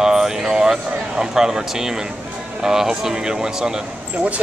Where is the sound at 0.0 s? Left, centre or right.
Centre.